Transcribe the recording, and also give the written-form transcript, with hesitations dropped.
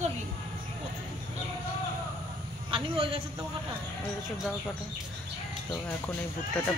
ওই গাছের দাও কটা। তো এখন এই ভুট্টাটা।